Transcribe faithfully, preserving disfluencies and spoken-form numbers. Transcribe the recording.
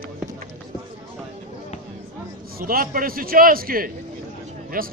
Солдат Пересічанський!